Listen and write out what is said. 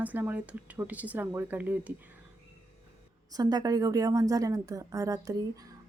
नसल्यामुळे छोटीशीच रांगोळी काढली होती. संध्याकाळी गौरी आव्हान झाल्यानंतर रात्री.